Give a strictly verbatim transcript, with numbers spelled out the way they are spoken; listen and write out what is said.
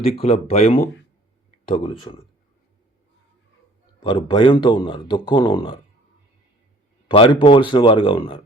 దిక్కుల భయము తగులుచున్నది. వారు భయంతో ఉన్నారు, దుఃఖంలో ఉన్నారు, పారిపోవలసిన వారుగా ఉన్నారు.